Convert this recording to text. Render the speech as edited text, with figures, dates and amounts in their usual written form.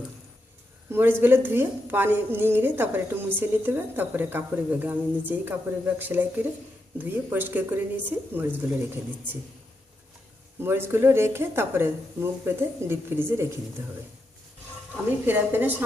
মরিচগুলো ধুয়ে পানি নিংড়ে তারপরে একটু মুছে নিতে হবে। তারপরে কাপড়ের ব্যাগে আমি নিজেই কাপড়ের ব্যাগ সেলাই করে ধুয়ে পরিষ্কার করে নিয়েছি। মরিচগুলো রেখে দিচ্ছি। মরিচগুলো রেখে তারপরে মুখ বেঁধে ডিপ ফ্রিজে রেখে দিতে হবে। আমি ফ্রাই প্যানে।